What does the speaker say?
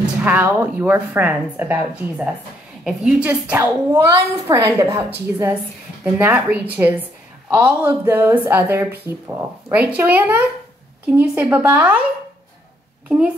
Tell your friends about Jesus. If you just tell one friend about Jesus, then that reaches all of those other people. Right, Joanna? Can you say bye-bye? Can you